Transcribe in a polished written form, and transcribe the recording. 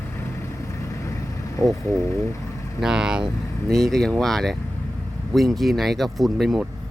โอ้โห หน้านี้ก็ยังว่าแหละ วิ่งที่ไหนก็ฝุ่นไปหมด